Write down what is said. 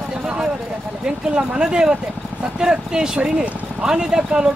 ಎಂಕಲ್ಲ ಮನದೇವತೆ ಸತ್ಯರಕ್ತೇಶ್ವರಿನಿ ಆನಿದ ಕಾಲೋಡು.